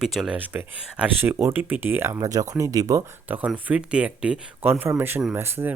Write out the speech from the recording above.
চলে আসবে। আর সেই ওটিপিটি আমরা যখনই দিব তখন ফিরতি একটি কনফার্মেশন মেসেজের।